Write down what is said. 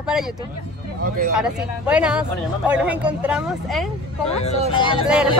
Para YouTube. Ahora sí. Buenas. Hoy nos encontramos en, ¿cómo es? Playa Los.